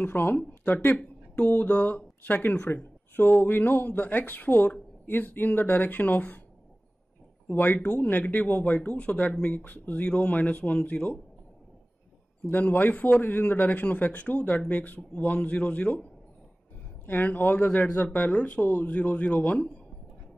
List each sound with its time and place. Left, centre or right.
0.0 s speech: left
7.5 s speech: left
9.6 s speech: left
12.4 s speech: left
17.0 s speech: left